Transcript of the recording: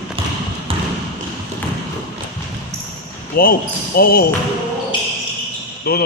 와우, 어우. No.